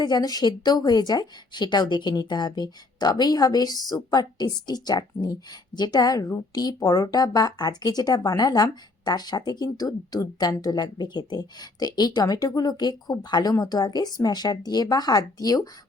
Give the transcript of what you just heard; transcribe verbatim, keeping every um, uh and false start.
যেন সেদ্ধও হয়ে যায় সেটাও দেখে নিতে হবে, তবেই হবে সুপার টেস্টি চাটনি, যেটা রুটি, পরোটা বা আজকে যেটা বানালাম তার সাথে কিন্তু দুর্দান্ত লাগবে খেতে। তো এই টমেটোগুলোকে খুব ভালো মতো আগে স্ম্যাশার দিয়ে বা হাত দিয়েও।